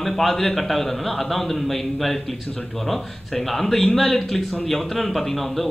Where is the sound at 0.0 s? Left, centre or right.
Centre.